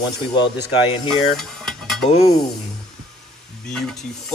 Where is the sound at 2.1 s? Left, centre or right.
Left.